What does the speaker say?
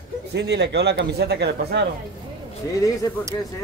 Cindy, ¿le quedó la camiseta que le pasaron? Sí, dice porque se...